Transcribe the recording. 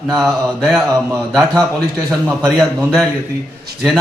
Datha police સ્ટેશનમાં ફરિયાદ નોંધાયેલી હતી, જેના